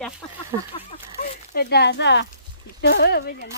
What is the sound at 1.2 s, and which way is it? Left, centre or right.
Speech, left.